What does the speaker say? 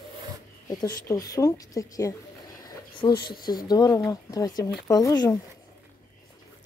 Это что, сумки такие? Слушайте, здорово. Давайте мы их положим.